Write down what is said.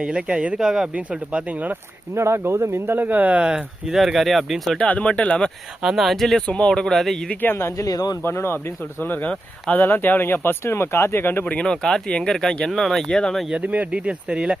இலக்கியா. எதுக்காக அப்படின்னு சொல்லிட்டு பார்த்தீங்கன்னா, என்னடா கௌதம் இந்த அளவுக்கு இதாக இருக்காரு அப்படின்னு சொல்லிட்டு, அது மட்டும் இல்லாமல் அந்த அஞ்சலியை சும்மா விடக்கூடாது, இதுக்கே அந்த அஞ்சலி ஏதோ ஒன்று பண்ணணும் அப்படின்னு சொல்லிட்டு சொல்லியிருக்காங்க. அதெல்லாம் தேவையில்லைங்க. ஃபஸ்ட்டு நம்ம கார்த்தியை கண்டுபிடிக்கணும். கார்த்தி எங்கே இருக்கான், என்னன்னா ஏதானா எதுவுமே டீட்டெயில்ஸ் தெரியல.